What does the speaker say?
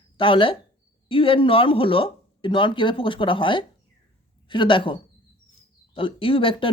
তাহলে ইউ এর নর্ম হলো, নর্ম কীভাবে প্রকাশ করা হয় সেটা দেখো। তাহলে you vector.